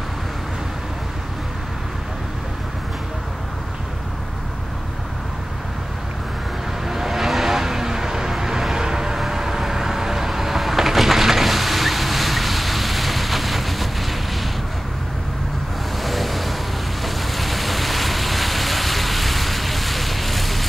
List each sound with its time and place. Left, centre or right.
6.9 s vehicle: centre
16.0 s waves: centre
17.0 s vehicle: centre